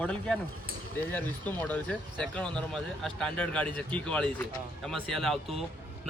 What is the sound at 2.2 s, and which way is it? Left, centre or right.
A man's voice, centre.